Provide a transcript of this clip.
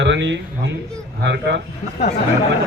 हरणी हम हार का.